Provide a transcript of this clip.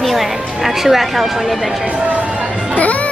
Disneyland. Actually, we're at California Adventure.